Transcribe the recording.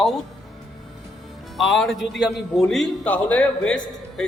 আর যদি আমি বলি তাহলে ওয়েস্ট।